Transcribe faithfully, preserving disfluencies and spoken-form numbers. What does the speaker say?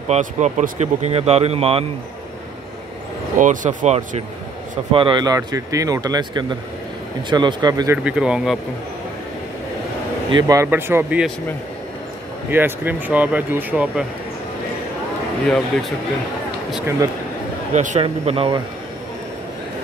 पास proper उसकी booking है। दारुल मान और सफ़ा ऑर्चिड, सफ़ा रॉयल ऑर्चिड, तीन होटल हैं इसके अंदर। इंशाल्लाह उसका विज़िट भी करवाऊंगा आपको। ये बार्बर शॉप भी है इसमें, ये ice cream shop है, जूस शॉप है, ये आप देख सकते हैं। इसके अंदर रेस्टोरेंट भी बना हुआ है।